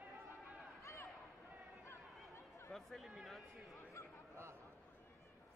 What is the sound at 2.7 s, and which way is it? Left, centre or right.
Speech, centre.